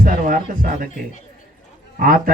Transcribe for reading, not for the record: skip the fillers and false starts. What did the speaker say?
సర్వార్థ సాధకే. ఆ.